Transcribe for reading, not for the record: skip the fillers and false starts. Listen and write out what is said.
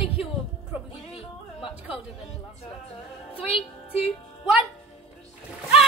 Think it will probably be much colder than the last one. 3, 2, 1.